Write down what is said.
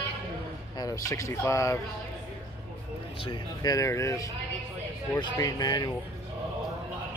Out of 65. Let's see. Yeah, there it is. 4-speed manual.